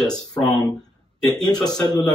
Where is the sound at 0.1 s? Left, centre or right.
Centre.